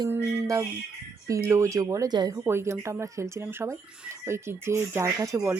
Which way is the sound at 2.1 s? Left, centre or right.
Right.